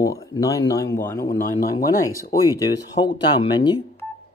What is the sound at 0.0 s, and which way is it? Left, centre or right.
Speech, centre.